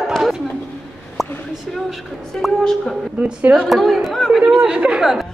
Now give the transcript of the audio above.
Сережка. Сережка. Думаете, Сережка? Давно его не видели.